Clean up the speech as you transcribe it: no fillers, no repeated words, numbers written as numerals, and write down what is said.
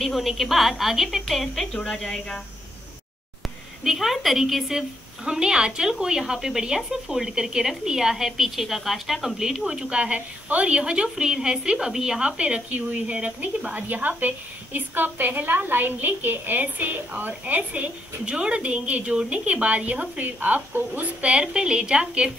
होने के बाद आगे पे पैर पे जोड़ा जाएगा। दिखाए तरीके से हमने आंचल को यहाँ पे बढ़िया से फोल्ड करके रख लिया है। पीछे का काष्टा कंप्लीट हो चुका है और यह जो फ्रील है सिर्फ अभी यहाँ पे रखी हुई है। रखने के बाद यहाँ पे इसका पहला लाइन लेके ऐसे और ऐसे जोड़ देंगे। जोड़ने के बाद यह फ्रील आपको उस पैर पे ले जाके।